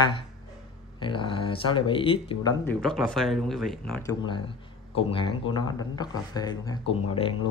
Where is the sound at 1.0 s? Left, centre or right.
Centre.